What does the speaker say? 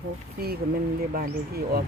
64ก็แม่นเลขบ้านเลขที่ออก